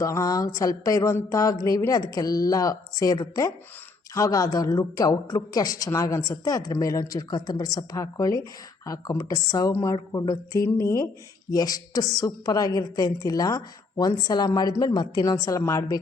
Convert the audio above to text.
ಸ್ವಲ್ಪ ಇರುವಂಥ ಗ್ರೇವಿನೇ ಅದಕ್ಕೆಲ್ಲ ಸೇರುತ್ತೆ. ಆಗ ಅದರ ಲುಕ್ಕೆ, ಔಟ್ಲುಕ್ಕೆ ಅಷ್ಟು ಚೆನ್ನಾಗಿ ಅನಿಸುತ್ತೆ. ಅದ್ರ ಮೇಲೆ ಒಂಚೂರು ಕೊತ್ತಂಬರಿ ಸೊಪ್ಪು ಹಾಕ್ಕೊಳ್ಳಿ. ಹಾಕ್ಕೊಂಬಿಟ್ಟು ಸರ್ವ್ ಮಾಡಿಕೊಂಡು ತಿನ್ನಿ. ಎಷ್ಟು ಸೂಪರಾಗಿರುತ್ತೆ ಅಂತಿಲ್ಲ. ಒಂದು ಸಲ ಮಾಡಿದ್ಮೇಲೆ ಮತ್ತೆ ಇನ್ನೊಂದು ಸಲ ಮಾಡಬೇಕು.